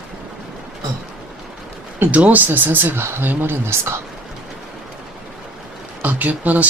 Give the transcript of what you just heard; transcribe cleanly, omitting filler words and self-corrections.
どうして先生が謝るんですか？開けっぱなし。